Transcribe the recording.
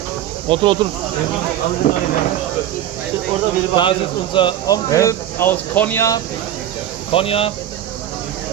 Otur otur. Orada biri Das ist unser Onkel aus Konya. Konya.